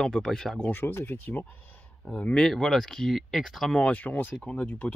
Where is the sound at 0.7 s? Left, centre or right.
Left.